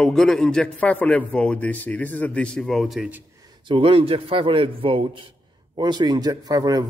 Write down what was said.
We're going to inject 500 volt DC. This is a DC voltage. So we're going to inject 500 volts. Once we inject 500